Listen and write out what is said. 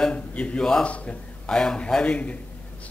If you ask, I am having